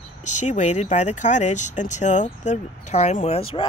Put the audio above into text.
She waited by the cottage until the time was ripe.